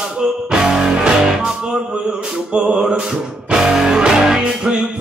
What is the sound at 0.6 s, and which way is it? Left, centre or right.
Music, right.